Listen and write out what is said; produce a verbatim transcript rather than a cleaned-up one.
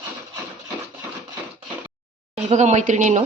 हे बघा मैत्रिणींनो.